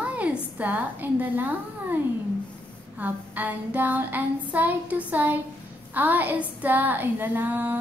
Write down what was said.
Is the in the line. Up and down and side to side. I is the in the line.